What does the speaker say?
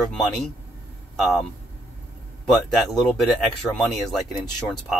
Of money, but that little bit of extra money is like an insurance policy.